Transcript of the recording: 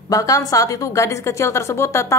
Bahkan saat itu gadis kecil tersebut tetap